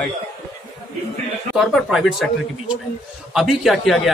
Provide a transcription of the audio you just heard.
तौर पर private sector के बीच में। अभी क्या किया गया?